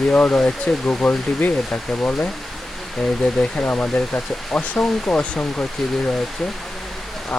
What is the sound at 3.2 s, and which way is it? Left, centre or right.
Speech, left.